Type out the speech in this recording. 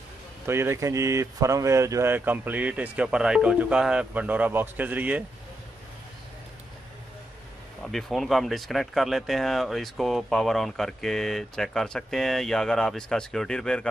तो ये देखें जी, फर्मवेयर जो है कंप्लीट इसके ऊपर राइट हो चुका है पंडोरा बॉक्स के ज़रिए। अभी फ़ोन को हम डिस्कनेक्ट कर लेते हैं और इसको पावर ऑन करके चेक कर सकते हैं, या अगर आप इसका सिक्योरिटी रिपेयर।